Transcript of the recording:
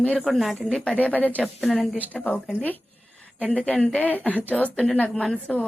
మీరు కూడా నాటండి. పదే పదే చెప్తున్నానని డిస్టర్బ్ అవ్వకండి, ఎందుకంటే చూస్తుంటే నాకు మనసు.